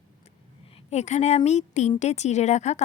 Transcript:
এখানে আমি 3টে চিড়ে রাখা।